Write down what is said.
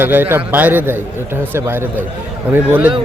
এটা বাইরে দেয়, এটা হচ্ছে বাইরে দেয়। আমি বলে।